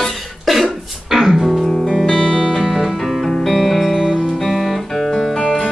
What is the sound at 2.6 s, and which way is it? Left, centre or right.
Music, centre.